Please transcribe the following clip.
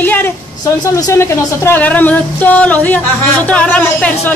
Son soluciones que nosotros agarramos todos los días. Nosotros agarramos personal.